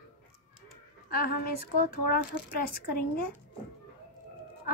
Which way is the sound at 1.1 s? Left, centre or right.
Left.